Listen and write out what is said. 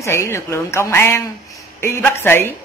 Sĩ, lực lượng công an, y bác sĩ.